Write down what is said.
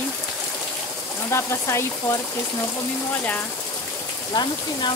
Não dá pra sair fora, porque senão eu vou me molhar. Lá no final.